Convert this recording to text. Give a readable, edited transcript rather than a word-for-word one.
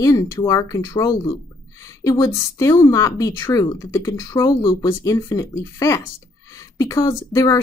Into our control loop. It would still not be true that the control loop was infinitely fast, because there are